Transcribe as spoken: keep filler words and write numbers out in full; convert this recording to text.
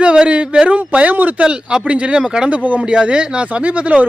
இதை ஒரு வெறும் பயமுறுத்தல் அப்படின்னு சொல்லி நம்ம கடந்து போக முடியாது. நான் சமீபத்தில் ஒரு